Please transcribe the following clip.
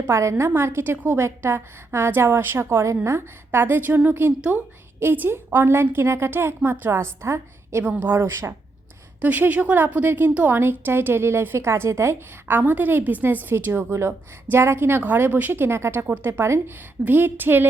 পারেন না, মার্কেটে খুব একটা যাওয়া আসা করেন না, তাদের জন্য কিন্তু এই যে অনলাইন কেনাকাটা একমাত্র আস্থা এবং ভরসা। তো সেই সকল আপুদের কিন্তু অনেকটাই ডেলি লাইফে কাজে দেয় আমাদের এই বিজনেস ভিডিওগুলো, যারা কিনা ঘরে বসে কেনাকাটা করতে পারেন ভিড় ঠেলে।